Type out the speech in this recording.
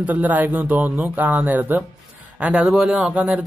Thriller ആയിരിക്കും എന്ന് തോന്നുന്നു കാണാൻ നേരത്ത്. ആൻഡ് അതുപോലെ നോക്കാൻ നേരത്ത്.